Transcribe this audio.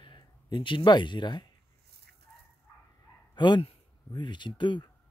Đến 97 gì đấy. Hơn, vì 94.